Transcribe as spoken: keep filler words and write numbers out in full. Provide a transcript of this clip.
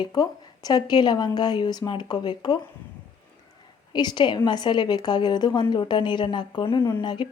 ಚಕ್ಕೆ ಲವಂಗ ಯೂಸ್ ಮಾಡ್ಕೋಬೇಕು. ಇಷ್ಟೇ ಮಸಾಲೆ ಬೇಕಾಗಿರೋದು. ಒಂದು ಲೋಟ ನೀರನ್ನು ಹಾಕ್ಕೊಂಡು ನುಣ್ಣಾಗಿ.